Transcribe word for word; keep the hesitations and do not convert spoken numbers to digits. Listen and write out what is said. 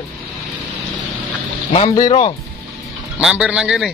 Mampiro. Mampir nang kene.